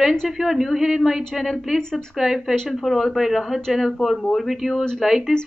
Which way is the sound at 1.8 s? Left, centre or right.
Centre.